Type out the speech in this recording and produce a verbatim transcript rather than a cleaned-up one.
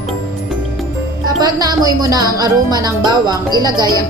Kapag naamoy mo na ang aroma ng bawang, ilagay ang